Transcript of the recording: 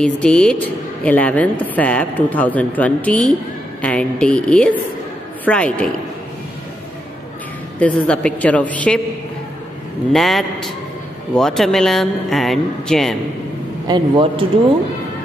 Date 11th Feb 2020 and day is Friday. This is the picture of ship, net, watermelon and jam. And what to do?